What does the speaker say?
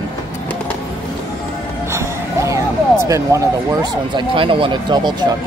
Man, it's been one of the worst ones. I kind of want to double chuck